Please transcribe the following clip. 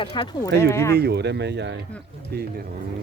ทัดหู ถ้าอยู่ที่นี่อยู่ได้ไหมยายที่เนี่ยอ๋อ